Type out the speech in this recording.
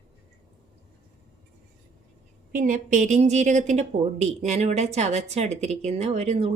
പിന്നെ പെരിഞ്ജീരകത്തിന്റെ പൊടി ഞാനിവിടെ ചതച്ചെടുത്തിരിക്കുന്ന ഒരു